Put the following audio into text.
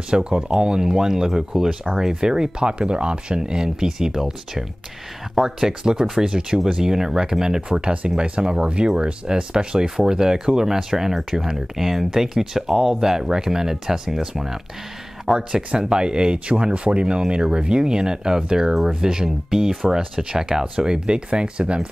So-called all-in-one liquid coolers are a very popular option in PC builds too. Arctic's Liquid Freezer 2 was a unit recommended for testing by some of our viewers, especially for the Cooler Master NR200, and thank you to all that recommended testing this one out. Arctic sent by a 240mm review unit of their Revision B for us to check out, so a big thanks to them.